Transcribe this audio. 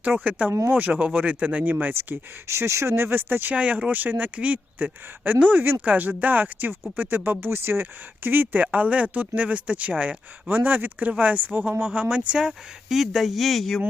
Трохи там може говорити на німецькій, що не вистачає грошей на квіти. Ну, і він каже, да, хотів купити бабусі квіти, але тут не вистачає. Вона відкриває свого гаманця і дає йому.